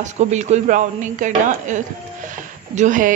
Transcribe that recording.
को बिल्कुल ब्राउन नहीं करना जो है।